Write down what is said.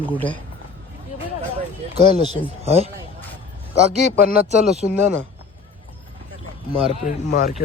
कुठे काय लसूण हाय काकी? 50चा लसूण द्या ना. मार्केट.